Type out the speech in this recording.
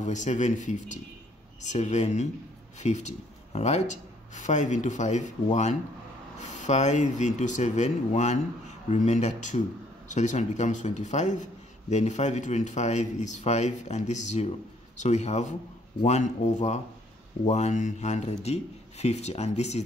A 750. 750. All right, 5 into 5, 1. 5 into 7, 1, remainder 2. So this one becomes 25. Then 5 into 25 is 5, and this 0. So we have 1 over 150, and this is